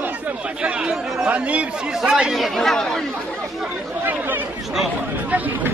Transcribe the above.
Вони всі самі.